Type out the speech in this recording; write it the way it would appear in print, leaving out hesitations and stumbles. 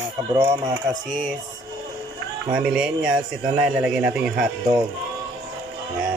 Mga kabro, mga kasis, mga millennials, ito na, ilalagay natin yung hotdog. Yan.